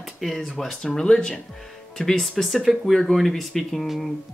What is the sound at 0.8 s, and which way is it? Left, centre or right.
Speech, left.